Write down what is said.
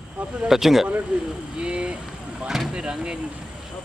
Touching है। ये bonnet पे रंग है जी।